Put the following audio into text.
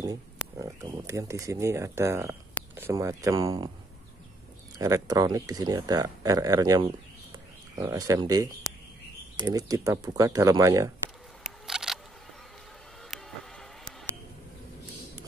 Ini. Nah, kemudian di sini ada semacam elektronik, di sini ada RR-nya SMD. Ini kita buka dalamannya.